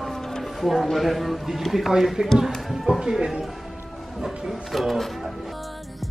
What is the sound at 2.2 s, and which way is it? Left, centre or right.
Speech, right.